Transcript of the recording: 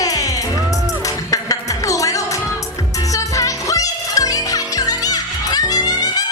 ถูกไหมลูก สุดท้ายเฮ้ยตัวยังทันอยู่นะเนี่ย